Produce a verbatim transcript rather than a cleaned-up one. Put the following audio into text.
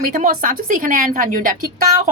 มีทั้งหมด สามสิบสี่ คะแนนค่ะ อยู่อันดับที่ เก้า